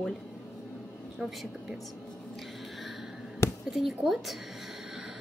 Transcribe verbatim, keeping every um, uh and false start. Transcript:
Боль. Вообще капец. Это не кот.